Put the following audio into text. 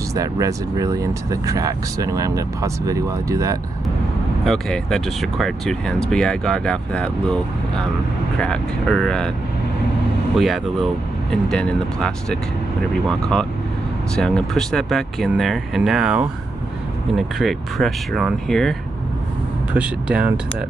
That resin really into the cracks. So anyway, I'm going to pause the video while I do that. Okay, that just required two hands, but yeah, I got it out for that little crack, or well, yeah, the little indent in the plastic, whatever you want to call it. So I'm going to push that back in there, and now I'm going to create pressure on here, push it down to that